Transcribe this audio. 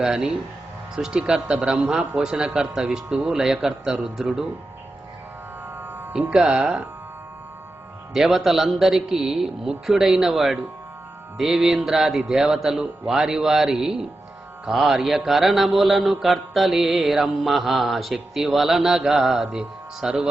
కానీ సృష్టికర్త బ్రహ్మ, పోషణకర్త విష్ణువు, లయకర్త రుద్రుడు, ఇంకా దేవతలందరికీ ముఖ్యుడైన వాడు దేవేంద్రాది దేవతలు వారి వారి కార్యకరణములను కర్తలేరమ్మహాశక్తి వలనగాదే సర్వ.